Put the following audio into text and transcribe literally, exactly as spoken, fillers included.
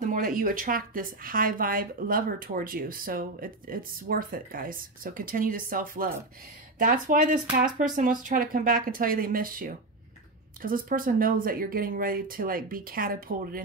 The more that you attract this high vibe lover towards you. So it, it's worth it, guys. So continue to self-love. That's why this past person wants to try to come back and tell you they miss you. Because this person knows that you're getting ready to like be catapulted.